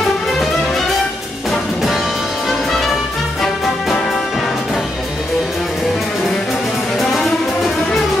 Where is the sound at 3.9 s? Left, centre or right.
Centre.